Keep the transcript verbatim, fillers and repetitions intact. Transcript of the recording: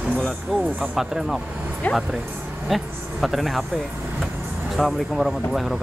Ketemu lagi. Oh, Kak Patre nok. Ya? Patre. Eh, patrene H P. Assalamualaikum warahmatullahi wabarakatuh.